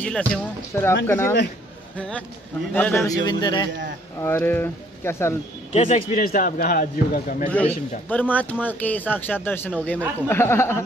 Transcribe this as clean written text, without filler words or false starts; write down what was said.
जिला से हूँ। सर आपका नाम? मेरा नाम शिविंदर है। और कैसा एक्सपीरियंस था आपका आज योगा का, मेडिटेशन का? परमात्मा के साक्षात दर्शन हो गए मेरे को।